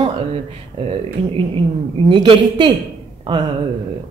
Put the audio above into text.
Une égalité.